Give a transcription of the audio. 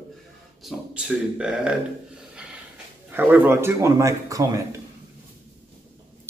It's not too bad. However, I do want to make a comment.